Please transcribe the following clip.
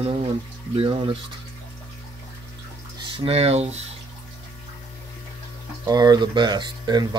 On, to be honest. Snails are the best, and